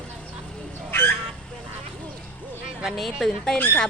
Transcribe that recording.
วันนี้ตื่นเต้นค่ะ